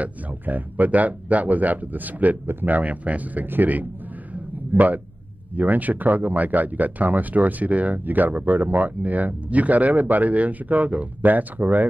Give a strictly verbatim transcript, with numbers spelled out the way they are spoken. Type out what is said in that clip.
Okay. But that, that was after the split with Marion Francis and Kitty. But you're in Chicago, my God, you got Thomas Dorsey there, you got Roberta Martin there, you got everybody there in Chicago. That's correct.